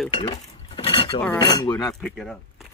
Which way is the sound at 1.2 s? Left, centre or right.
Centre.